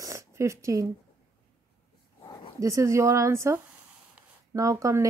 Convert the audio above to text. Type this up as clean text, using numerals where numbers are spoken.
15. This is your answer. Now come